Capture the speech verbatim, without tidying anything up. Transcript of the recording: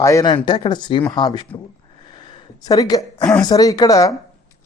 ఆయన అంటే అక్కడ శ్రీ మహావిష్ణువు. సరిగ్గా సరే, ఇక్కడ.